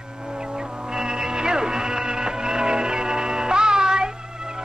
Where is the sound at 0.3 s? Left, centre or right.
Right.